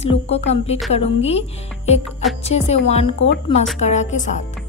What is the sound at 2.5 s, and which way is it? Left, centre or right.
A woman's voice, centre.